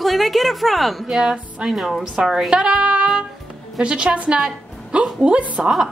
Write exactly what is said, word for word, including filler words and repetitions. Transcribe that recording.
Did I get it from? Yes, I know, I'm sorry. Ta-da! There's a chestnut. Ooh, it's soft.